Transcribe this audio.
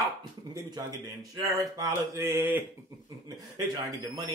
They be trying to get the insurance policy. They trying to get the money.